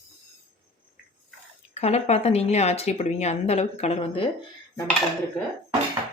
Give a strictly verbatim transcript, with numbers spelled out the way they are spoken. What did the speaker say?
Colour பார்த்தா நீங்களே ஆச்சரியப்படுவீங்க, அந்த அளவுக்கு கலர் வந்து நமக்கு வந்திருக்கு.